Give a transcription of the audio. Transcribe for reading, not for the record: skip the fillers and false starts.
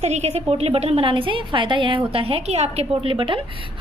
तरीके से पोटली बटन बनाने से फ़ायदा यह होता है कि आपके पोटली बटन।